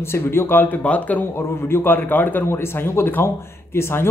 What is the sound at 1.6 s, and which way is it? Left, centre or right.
Speech, left.